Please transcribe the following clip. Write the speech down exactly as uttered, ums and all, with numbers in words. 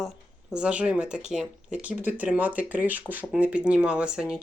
Зажими такі, які будуть тримати кришку, щоб не піднімалося нічого.